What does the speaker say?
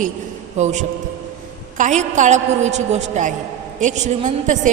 होऊ शकतं. काही काळापूर्वीची गोष्ट आहे. एक श्रीमंत.